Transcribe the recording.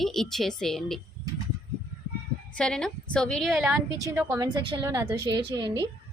ఇచ్చేసేయండి, సరేనా? So video ఎలా అనిపించిందో కామెంట్ సెక్షన్లో నాతో షేర్ చేయండి.